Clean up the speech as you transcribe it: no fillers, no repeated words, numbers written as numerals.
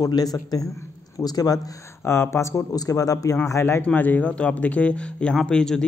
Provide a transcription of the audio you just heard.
ले सकते हैं। उसके बाद पासकोड, उसके बाद आप यहाँ हाईलाइट में आ जाइएगा तो आप देखिए यहाँ पे जो दिख।